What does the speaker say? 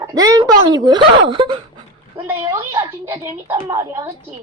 는 빵이고요. 근데 여기가 진짜 재밌단 말이야, 그치?